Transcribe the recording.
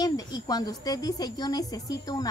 Y cuando usted dice yo necesito una